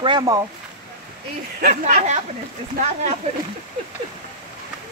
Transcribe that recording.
Grandma. It's not happening. It's not happening.